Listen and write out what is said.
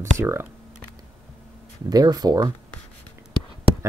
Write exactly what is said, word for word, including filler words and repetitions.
zero. Therefore,